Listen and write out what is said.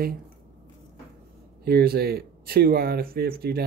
Here's a 2 out of 50.